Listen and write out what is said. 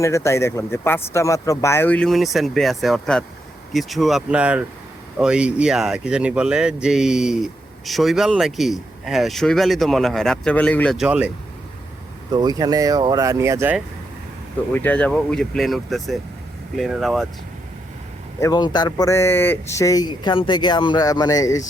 এটা তাই দেখলাম যে 5টা মাত্র বায়োইলুমিনেসেন্ট বে আছে, অর্থাৎ কিছু আপনার ওই ইয়া কি জানি বলে যেই শৈবাল নাকি, হ্যাঁ শৈবালই তো মনে হয়, রাত্রেবেলা এগুলো জ্বলে, তো ওইখানে ওরা নিয়ে যায়। তো ওইটা যাব, ওই যে প্লেন উঠতেছে, প্লেনের আওয়াজ। এবং তারপরে সেইখান থেকে আমরা মানে।